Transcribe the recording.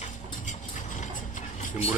Şimdi buraya